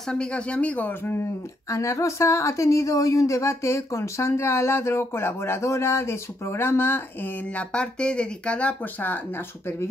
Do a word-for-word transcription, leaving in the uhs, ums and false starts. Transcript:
Amigas y amigos, Ana Rosa ha tenido hoy un debate con Sandra Aladro, colaboradora de su programa en la parte dedicada pues, a, a Supervivientes.